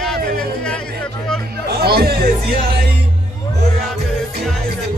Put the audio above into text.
Update yayi.